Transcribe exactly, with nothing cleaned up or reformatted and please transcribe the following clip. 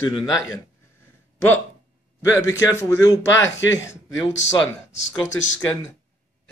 Doon on that yin. But better be careful with the old back, eh? The old sun. Scottish skin.